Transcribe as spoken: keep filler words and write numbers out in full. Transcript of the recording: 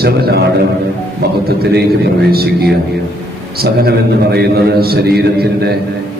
ാണ് മഹത്വത്തിലേക്ക് പ്രവേശിക്കുക. സഹനമെന്ന് പറയുന്നത് ശരീരത്തിന്റെ.